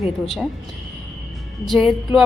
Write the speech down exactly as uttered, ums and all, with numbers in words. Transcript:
લીધું છે. જેટલું.